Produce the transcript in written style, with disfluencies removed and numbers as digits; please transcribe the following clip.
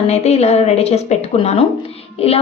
అయితే ఇలా రెడీ చేసి పెట్టుకున్నాను. ఇలా.